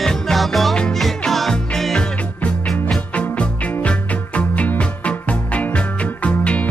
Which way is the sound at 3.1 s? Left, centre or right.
Left.